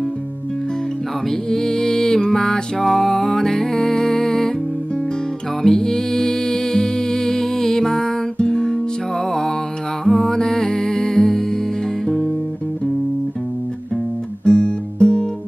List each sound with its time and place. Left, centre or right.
1.3 s music: centre
5.6 s music: centre
14.4 s music: centre